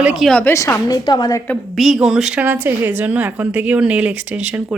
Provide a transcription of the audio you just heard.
তাহলে কি হবে, সামনেই তো আমাদের একটা বিগ অনুষ্ঠান আছে, সেই জন্য এখন থেকে ওর নেল এক্সটেনশন করে।